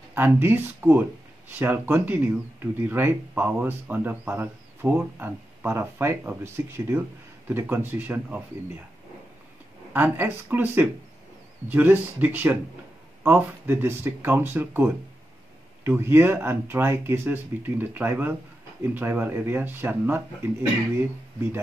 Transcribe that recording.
And this court shall continue to derive powers under para 4 and para 5 of the Sixth Schedule to the Constitution of India. An exclusive jurisdiction of the District Council Court to hear and try cases between the tribal in tribal areas shall not in any way be